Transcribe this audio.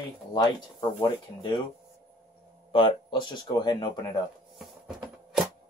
Light for what it can do, but let's just go ahead and open it up.